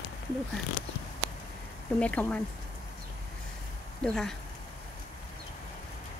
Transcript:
ดูค่ะ ดูเม็ดของมัน ดูค่ะ